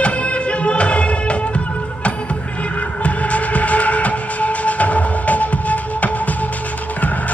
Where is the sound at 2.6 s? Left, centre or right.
Left.